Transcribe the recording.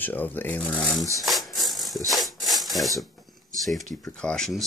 Of the ailerons, just as a safety precaution.